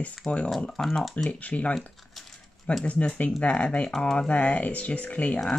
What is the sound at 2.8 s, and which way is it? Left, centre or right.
Speech, left.